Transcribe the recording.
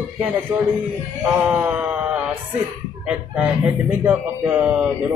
can actually sit at the middle of the.